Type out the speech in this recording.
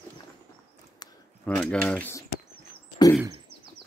Right guys.